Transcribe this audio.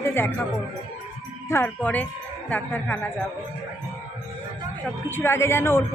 দেখা করব, তারপরে ডাক্তারখানা যাব। সব কিছুর আগে যেন ওর।